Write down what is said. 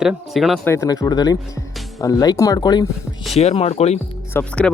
ಸಿಗೋಣ ಸ್ನೇಹಿತರೆ ನೆಕ್ಸ್ಟ್ ವಿಡಿಯೋದಲ್ಲಿ. ಲೈಕ್ ಮಾಡ್ಕೊಳ್ಳಿ, ಶೇರ್ ಮಾಡ್ಕೊಳ್ಳಿ, ಸಬ್ಸ್ಕ್ರೈಬ್.